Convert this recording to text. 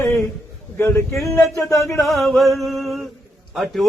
गड किल्ल्याच्या दगडावर आठवण.